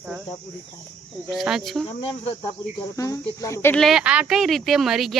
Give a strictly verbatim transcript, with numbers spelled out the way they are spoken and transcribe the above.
શ્રદ્ધા પૂરી થાય. સાચું. એમને એમ શ્રદ્ધા પૂરી કરે, પણ કેટલા લોકો. એટલે આ કઈ રીતે મરી ગયા?